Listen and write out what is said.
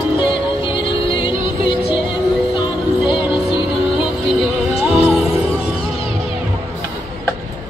Then I get a little bit terrified, and then I see the look in your eyes.